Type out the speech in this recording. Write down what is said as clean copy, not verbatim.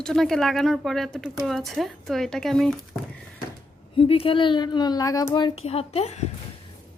সূচনাকে লাগানোর পরে এতটুকু আছে, তো এটাকে আমি বিকেলে লাগাবো আর কি হাতে।